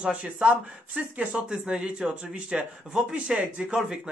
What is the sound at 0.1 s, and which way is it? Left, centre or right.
Speech, right.